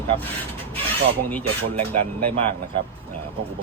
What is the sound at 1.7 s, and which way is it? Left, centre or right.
Speech, right.